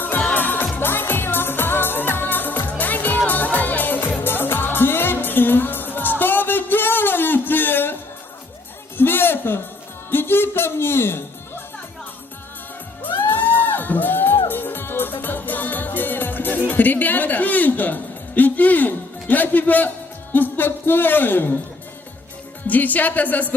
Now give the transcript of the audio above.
Дети, что вы делаете? Света, иди ко мне. Ребята, Матильда, иди, я тебя успокою. Дівчата.